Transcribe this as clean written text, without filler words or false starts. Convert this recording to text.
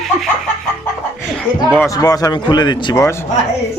বস বস, আমি খুলে দিচ্ছি, বস।